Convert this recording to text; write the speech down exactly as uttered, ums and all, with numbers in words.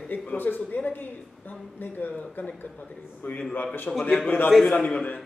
एक प्रोसेस होती है ना कि हम नहीं कनेक्ट कर पाते कई बार। कोई अनुराग कश्यप बने, कोई राजू हिरानी बने।